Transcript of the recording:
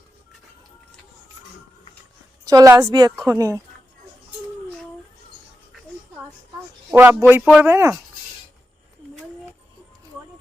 চলে আসবি এক্ষুনি। ওরা বই পড়বে না?